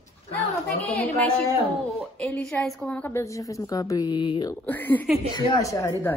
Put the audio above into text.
Não, não peguei ele, mas tipo, ele já escovou meu cabelo, já fez meu cabelo. Você acha, raridade?